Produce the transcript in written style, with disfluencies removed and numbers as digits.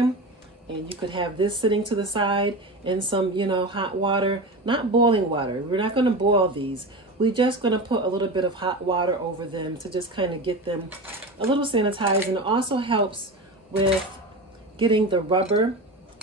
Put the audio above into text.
And you could have this sitting to the side and some, you know, hot water, not boiling water. We're not going to boil these. We're just going to put a little bit of hot water over them to just kind of get them a little sanitized. And it also helps with getting the rubber.